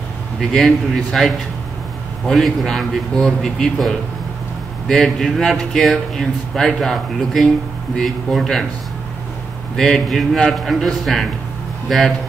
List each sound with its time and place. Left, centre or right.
0.4 s a man's voice: centre
9.8 s a man's voice: centre